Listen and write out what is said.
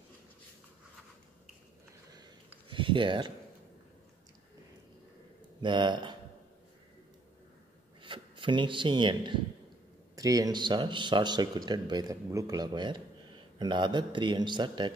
Here the finishing end, three ends are short circuited by the blue color wire and other three ends are taken.